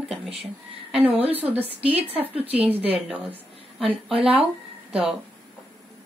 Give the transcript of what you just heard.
Commission. And also the states have to change their laws and allow the